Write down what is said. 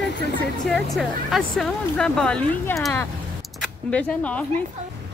Achamos a bolinha. Um beijo enorme.